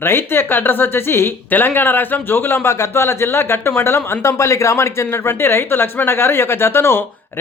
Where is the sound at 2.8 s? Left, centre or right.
Left.